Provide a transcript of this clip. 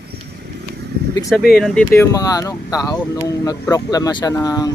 Ibig sabihin, nandito yung mga tao nung nagproklama siya ng